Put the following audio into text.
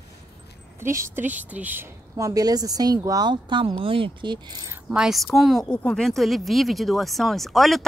Triste, triste, triste. Uma beleza sem igual, tamanho aqui. Mas como o convento ele vive de doações, olha o